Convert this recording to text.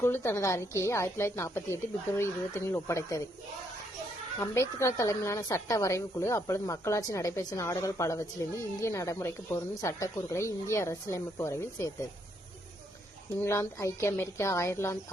குழு தனது அறிக்கையை 1948 பிப்ரவரி 21 ஒப்படைத்தது. அம்பேத்கர் தலைமையிலான சட்ட வரைவு குழு அப்பொழுது மக்களாட்சி நடைபெற்ற நாடுகள் பலவற்றிலிருந்து இந்திய நடைமுறைக்கு பொருந்தும் சட்டக்கூறுகளை இந்திய அரசியலமைப்பு வரைவில் சேர்த்தது. இங்கிலாந்து, ஐக்கிய அமெரிக்கா, அயர்லாந்து,